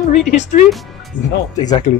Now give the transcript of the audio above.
Read history? No. Exactly.